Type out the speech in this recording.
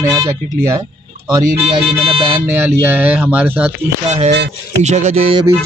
नया जैकेट लिया है और ये लिया है, ये मैंने बैंड नया लिया है। हमारे साथ ईशा है, ईशा का जो ये अभी।